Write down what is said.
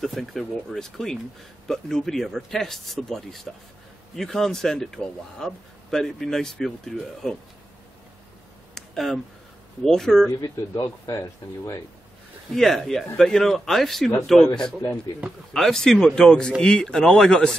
To think their water is clean, but nobody ever tests the bloody stuff. You can send it to a lab, but it'd be nice to be able to do it at home. Water. Give it to a dog first and you wait. Yeah, but you know, I've seen what dogs. That's why we have plenty. I've seen what dogs eat, and all I got to say.